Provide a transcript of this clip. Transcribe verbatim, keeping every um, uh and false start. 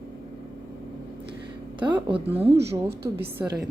Та одну жовту бісеринку.